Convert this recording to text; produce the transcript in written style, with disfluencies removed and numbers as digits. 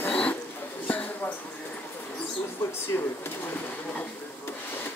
Пусть боксирует.